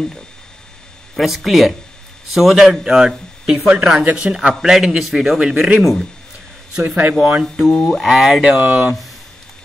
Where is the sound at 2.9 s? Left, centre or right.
Centre.